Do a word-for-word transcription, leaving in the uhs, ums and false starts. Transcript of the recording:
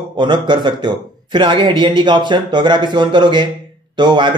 On off कर सकते हो। फिर आगे है D N D का ऑप्शन, तो अगर आप इसे ऑन करोगे तो वाइब्रेशन।